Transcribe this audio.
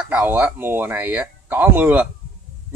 Bắt đầu á, mùa này á, có mưa.